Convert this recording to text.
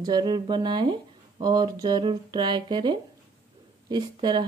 ज़रूर बनाएं और ज़रूर ट्राई करें। इस तरह।